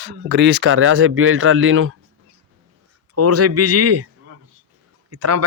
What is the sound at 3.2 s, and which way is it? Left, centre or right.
Speech, right.